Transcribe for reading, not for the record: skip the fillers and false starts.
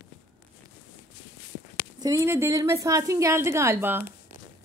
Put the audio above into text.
Senin yine delirme saatin geldi galiba.